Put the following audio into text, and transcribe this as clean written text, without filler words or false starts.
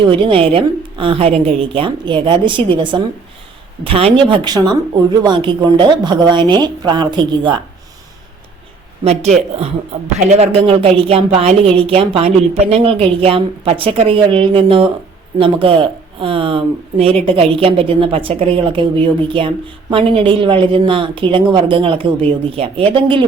ഒരു നേരം ആഹാരം കഴിക്കാം. ഏകാദശി ദിവസം ധാന്യഭക്ഷണം ഒഴിവാക്കിക്കൊണ്ട് ഭഗവാനെ പ്രാർത്ഥിക്കുക. മറ്റ് ഫലവർഗ്ഗങ്ങൾ കഴിക്കാം, പാല് കഴിക്കാം, പാലുൽപ്പന്നങ്ങൾ കഴിക്കാം, പച്ചക്കറികളിൽ നിന്ന് നമുക്ക് നേരിട്ട് കഴിക്കാൻ പറ്റുന്ന പച്ചക്കറികളൊക്കെ ഉപയോഗിക്കാം, മണ്ണിനടിയിൽ വളരുന്ന കിഴങ്ങ് വർഗ്ഗങ്ങളൊക്കെ ഉപയോഗിക്കാം. ഏതെങ്കിലും.